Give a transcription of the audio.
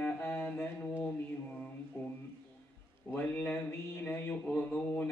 آمنوا منكم والذين يؤذون.